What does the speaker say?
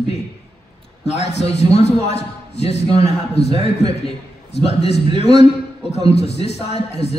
B. Alright, so if you want to watch, it's just going to happen very quickly. But this blue one will come to this side as